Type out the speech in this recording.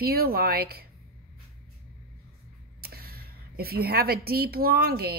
Feel like if you have a deep longing,